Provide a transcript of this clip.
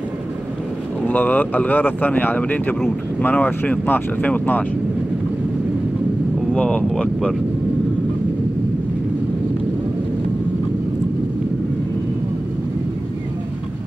الغارة الثانية على مدينة يبرود 28/12/2012. الله أكبر.